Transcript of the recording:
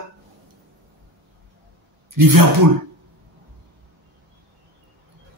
Liverpool.